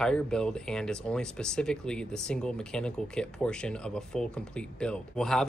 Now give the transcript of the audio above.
Entire build and is only specifically the single mechanical kit portion of a full complete build. We'll have